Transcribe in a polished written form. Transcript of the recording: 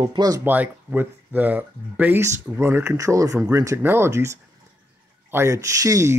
Plus bike with the Baserunner controller from Grin Technologies, I achieved